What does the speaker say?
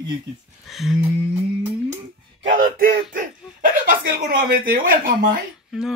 Give kiss. Gade tete. Ebe paske l konn wè mete yo, el pa may. Non.